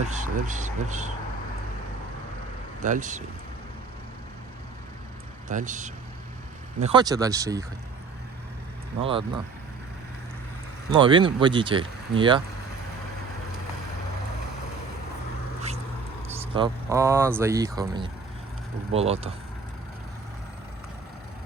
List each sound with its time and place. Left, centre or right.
0.0 s speech: right
2.8 s speech: right
5.5 s speech: right
9.0 s speech: centre
10.9 s speech: centre
16.6 s speech: centre